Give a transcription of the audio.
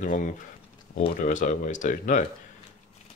The wrong order as I always do. No.